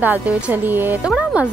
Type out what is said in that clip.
डालते हुए चलिए, तो बड़ा मज़ा।